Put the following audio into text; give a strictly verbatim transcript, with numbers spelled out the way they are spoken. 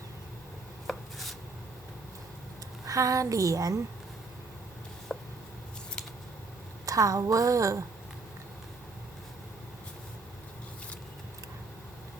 ห้าเหรียญ ทาวเวอร์